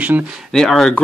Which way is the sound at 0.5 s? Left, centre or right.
Centre.